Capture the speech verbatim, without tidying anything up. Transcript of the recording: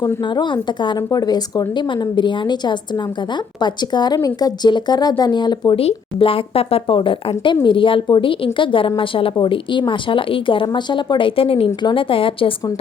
చేసుకుంటున్నారో అంత కారం పొడి వేసుకోండి. మనం బిర్యానీ చేస్తున్నాం కదా. పచ్చికారం, ఇంకా జీలకర్ర ధనియాల పొడి, black pepper powder అంటే మిరియాల పొడి, ఇంకా గరం మసాలా పొడి. ఈ మసాలా ఈ గరం మసాలా పొడి అయితే నేను ఇంట్లోనే తయారు చేసుకుంటాను.